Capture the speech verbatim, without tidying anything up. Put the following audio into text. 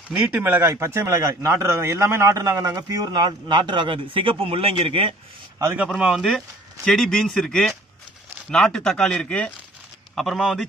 நீட்டு மிளகாய், பச்சை மிளகாய், நாட்டு ரகம் எல்லாமே நாட்டு ரகம் தாங்க, பியூர் நாட்டு ரகம் இது. சிகப்பு முள்ளங்கி இருக்கு. அதுக்கப்புறமா வந்து செடி பீன்ஸ் இருக்கு, நாட்டு தக்காளி இருக்கு. அப்புறமா வந்து.